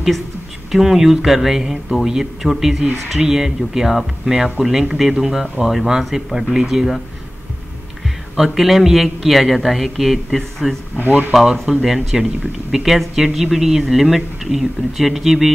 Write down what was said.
क्यों यूज़ कर रहे हैं, तो ये छोटी सी हिस्ट्री है जो कि मैं आपको लिंक दे दूंगा और वहाँ से पढ़ लीजिएगा। और क्लेम ये किया जाता है कि this is more powerful than ChatGPT because ChatGPT is limit, ChatGPT।